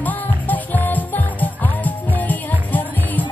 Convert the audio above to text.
בשלג בה על פני הכרים.